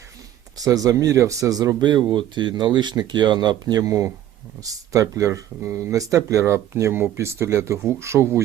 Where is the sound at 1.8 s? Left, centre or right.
Right.